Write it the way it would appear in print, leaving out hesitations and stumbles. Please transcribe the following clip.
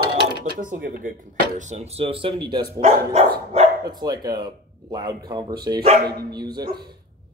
But this will give a good comparison. So 70 decibel meters, that's like a loud conversation, maybe music.